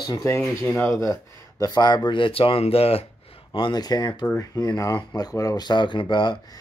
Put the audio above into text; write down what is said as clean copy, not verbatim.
Some things, you know, the fiber that's on the camper, you know, like what I was talking about.